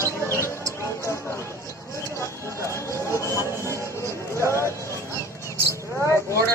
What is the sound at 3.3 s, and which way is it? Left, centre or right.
Music, right.